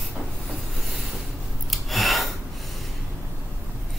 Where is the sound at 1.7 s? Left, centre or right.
Centre.